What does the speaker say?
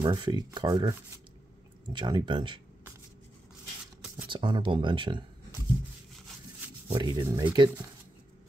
Murphy, Carter, and Johnny Bench. What's honorable mention? What, he didn't make it?